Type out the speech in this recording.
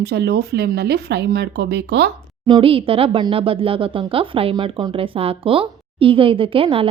ನಿಮಿಷ low ಫ್ಲೇಮ್ನಲ್ಲಿ fry ಮಾಡ್ಕೋಬೇಕು. ನೋಡಿ, ಈ ಥರ ಬಣ್ಣ ಬದಲಾಗೋ ತನಕ ಫ್ರೈ ಮಾಡಿಕೊಂಡ್ರೆ ಸಾಕು. ಈಗ ಇದಕ್ಕೆ 4.